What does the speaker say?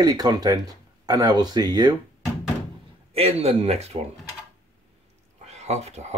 Content, and I will see you in the next one. I have to have.